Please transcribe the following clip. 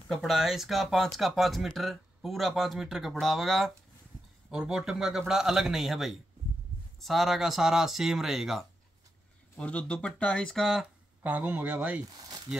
कपड़ा है इसका 5 का 5 मीटर, पूरा 5 मीटर कपड़ा आवेगा। और बॉटम का कपड़ा अलग नहीं है भाई, सारा का सारा सेम रहेगा। और जो दुपट्टा है इसका कहाँ गुम हो गया भाई, ये।